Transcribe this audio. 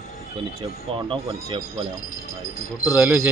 కొన్ని చెప్పుకుంటాం, కొన్ని చెప్పుకోలేము. అది. గుంటూరు రైల్వే.